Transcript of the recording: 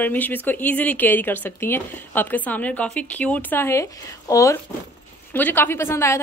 परमिश भी इसको easily carry कर सकती हैं आपके सामने। काफ़ी क्यूट सा है और मुझे काफ़ी पसंद आया था।